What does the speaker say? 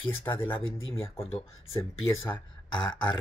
Fiesta de la vendimia, cuando se empieza a